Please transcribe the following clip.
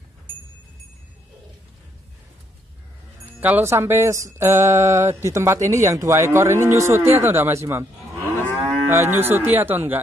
Kalau sampai di tempat ini yang dua ekor ini nyusuti atau enggak Mas Imam? Nyusuti atau enggak?